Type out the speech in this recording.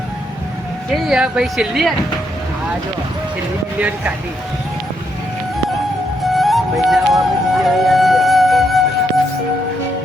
કેવી હે ભાઈ છેલ્લી હે? હા, જો છેલ્લી ડિલિવરી કાઢી ભાઈના. ડિલિવરી.